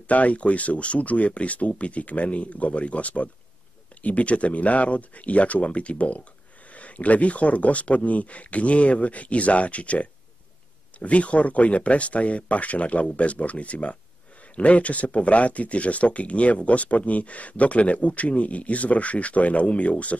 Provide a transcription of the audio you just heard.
Taj koji se usuđuje pristupiti k meni, govori Gospod. I bit ćete mi narod i ja ću vam biti Bog. Gle, vihor Gospodnji, gnjev izaći će. Vihor koji ne prestaje pašće na glavu bezbožnicima. Neće se povratiti žestoki gnjev Gospodnji dokle ne učini i izvrši što je naumio u srcu.